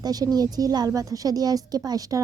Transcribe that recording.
বাতাসা নিয়েছি, লাল বাতাসা দিয়ে আজকে পায়েসটা।